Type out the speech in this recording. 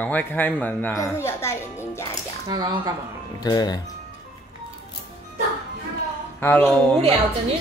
赶快开门呐！就是有戴眼镜夹角。那然后干嘛？对。Hello。无聊，整天。